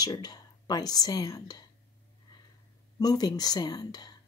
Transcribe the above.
By sand. Moving sand.